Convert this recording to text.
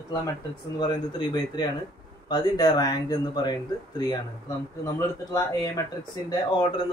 Matrix എന്ന് പറയുന്നത് 3 by 3 ആണ്. അപ്പൊ അതിന്റെ റാങ്ക് എന്ന് പറയുന്നത് 3 ആണ്. അപ്പൊ നമുക്ക് നമ്മൾ എടുത്തിട്ടുള്ള എ മാട്രിക്സിന്റെ ഓർഡർ എന്ന്